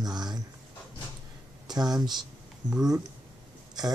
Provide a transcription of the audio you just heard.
9 times root